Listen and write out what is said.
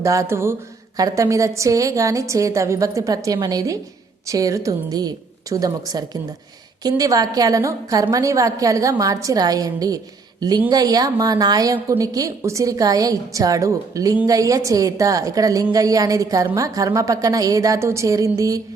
ధాతువు కర్త మీద చే గాని చేత విభక్తి ప్రత్యయం అనేది చేరుతుంది. చూద్దాం ఒకసారి కింద. కింది వాక్యాలను కర్మని వాక్యాలుగా మార్చి రాయండి. లింగయ్య మా నాయకునికి ఉసిరికాయ ఇచ్చాడు. లింగయ్య చేత. ఇక్కడ లింగయ్య అనేది కర్మ. కర్మ పక్కన ఏ ధాతువు చేరింది?